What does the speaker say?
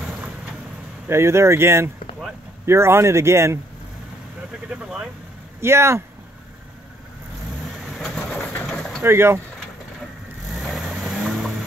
Yeah, you're there again. What? You're on it again. Can I pick a different line? Yeah. There you go.